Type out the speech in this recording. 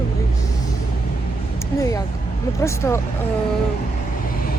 Ну як? Ми просто.